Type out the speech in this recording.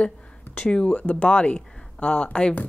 To the body. I've